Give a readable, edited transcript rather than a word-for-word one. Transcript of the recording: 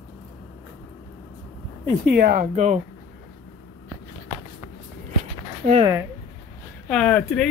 Yeah, go. All right. Today.